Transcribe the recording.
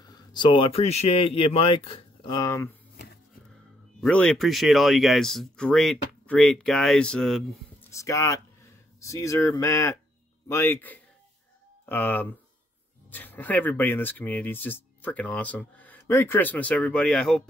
So I appreciate you, Mike. Really appreciate all you guys. Great, great guys. Scott, Caesar, Matt, Mike, everybody in this community is just freaking awesome. Merry Christmas, everybody. I hope